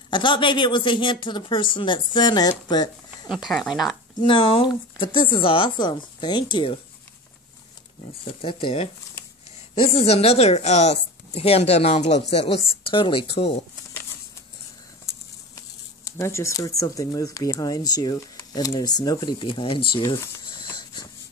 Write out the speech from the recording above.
I thought maybe it was a hint to the person that sent it, but... Apparently not. No, but this is awesome. Thank you. I'll set that there. This is another hand-done envelope that looks totally cool. I just heard something move behind you, and there's nobody behind you.